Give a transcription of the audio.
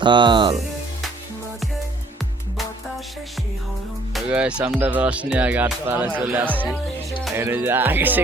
তাল। গাইস, আমরা রস নিয়ে ঘাট পাড়ে চলে আসছি। এখানে যে আগে।